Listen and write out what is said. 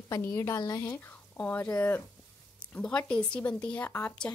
पनीर डालना है और बहुत टेस्टी बनती है। आप चाहें।